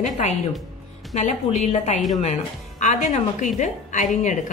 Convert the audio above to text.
തൈരും, നല്ല പുളിയുള്ള തൈരും വേണം. ആദ്യം നമുക്ക് ഇത് അരിഞ്ഞെടുക്കാം.